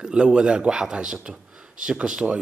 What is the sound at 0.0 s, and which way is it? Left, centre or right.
Speech, centre.